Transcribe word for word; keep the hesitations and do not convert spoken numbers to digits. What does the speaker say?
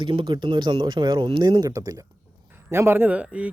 കിട്ടുന്ന ഒരു സന്തോഷം വേറെ ഒന്നിനും കിട്ടത്തില്ല. ഞാൻ പറഞ്ഞത് ഈ.